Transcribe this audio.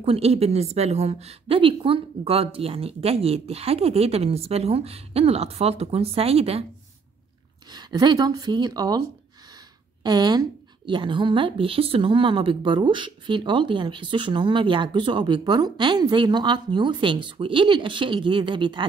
بيكون إيه بالنسبة لهم؟ ده بيكون good، يعني جيد، دي حاجة جيدة بالنسبة لهم ان الأطفال تكون سعيدة. They don't feel old and يعني هم بيحسوا ان هم ما بيكبروش، feel old يعني بيحسوش ان هم بيعجزوا أو بيكبروا، and they know new things، وإيه للأشياء الجديدة. بيتعلموا.